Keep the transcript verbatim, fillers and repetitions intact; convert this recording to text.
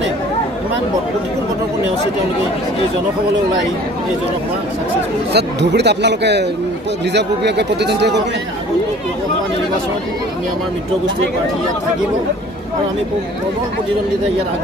ইমান প্ৰতিকূল বতৰকো নেওচি তেওঁলোকে এই জনসভালৈ ওলাই আহি এই জনসভা ছাকচেছ কৰিছে। স্যাৰ, ধুবুৰীত আপোনালোকে নিজাববীয়াকৈ প্ৰতিদ্বন্দ্বিতা কৰিব? আগন্তুক লোকসভা নিৰ্বাচনত আমি আমাৰ মিত্ৰগোষ্ঠীৰ প্ৰাৰ্থী ইয়াত থাকিব আৰু আমি প্ৰবল প্ৰতিদ্বন্দ্বিতা ইয়াত।